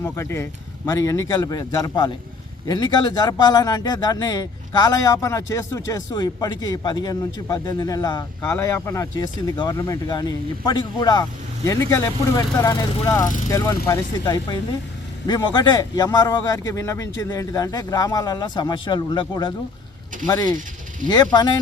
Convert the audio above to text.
ఒకటి మరి ఎన్నికలు జరపాలి. ఎన్నికలు జరపాలని అంటే దాన్ని కాలయాపన చేస్తూ చేస్తూ ఇప్పటికీ 15 నుంచి 18 నెలల కాలయాపన చేసింది గవర్నమెంట్. కానీ ఇప్పటికి కూడా ఎన్నికలు ఎప్పుడు పెడతారు అనేది కూడా తెలియని పరిస్థితి అయిపోయింది. మేము ఒకటే ఎంఆర్ఓ గారికి విన్నవించింది ఏంటిదంటే, గ్రామాలలో సమస్యలు ఉండకూడదు. మరి ఏ పనైనా.